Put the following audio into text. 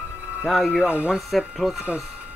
Now you're on one step closer.